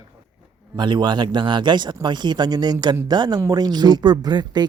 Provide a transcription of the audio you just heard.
Maliwanag na nga guys at makikita nyo na yung ganda ng Moraine Lake. Super breathtaking.